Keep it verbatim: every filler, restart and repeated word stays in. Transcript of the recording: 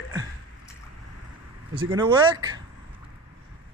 Is it going to work?